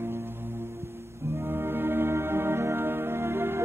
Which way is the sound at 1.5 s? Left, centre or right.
Right.